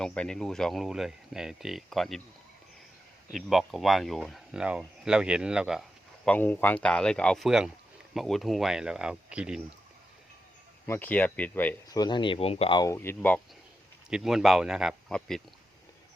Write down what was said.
ลงไปในรูสองรูเลยในที่ก้อนอิฐบล็อกก็ว่างอยู่ เราเห็นเราก็ขวางหูขวางตาเลยก็เอาเฟืองมาอุดหูไว้แล้วเอาขี้ดิน มาเคลียร์ปิดไว้ส่วนทางนี้ผมก็เอาอิฐบล็อก อิฐม้วนเบานะครับ มาปิด